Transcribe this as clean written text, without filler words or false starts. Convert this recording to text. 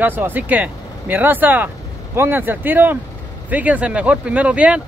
Así que, mi raza, pónganse al tiro, fíjense mejor primero bien.